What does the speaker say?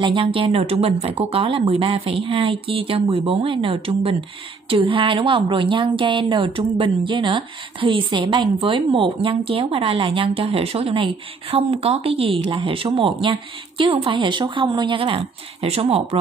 Là nhân cho n trung bình, vậy cô có là 13,2 chia cho 14n trung bình trừ 2 đúng không? Rồi nhân cho n trung bình chứ nữa thì sẽ bằng với 1 nhân chéo qua đây là nhân cho hệ số chỗ này không có cái gì là hệ số 1 nha, chứ không phải hệ số 0 đâu nha các bạn. Hệ số 1.